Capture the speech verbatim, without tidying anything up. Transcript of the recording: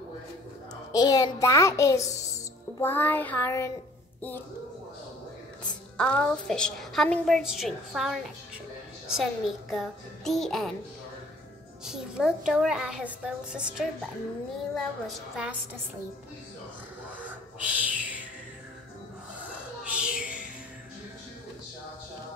And that is why Haran eats all fish. Hummingbirds drink flower nectar, said Miko. The end. He looked over at his little sister, but Neela was fast asleep. Shh. Shh.